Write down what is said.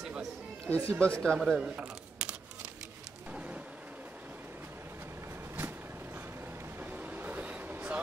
AC bus camera.